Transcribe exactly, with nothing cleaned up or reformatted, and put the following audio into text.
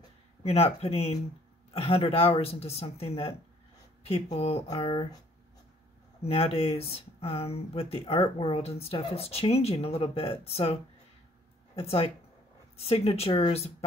You're not putting a hundred hours into something that people are nowadays, um, with the art world and stuff, it's changing a little bit. So it's like signatures.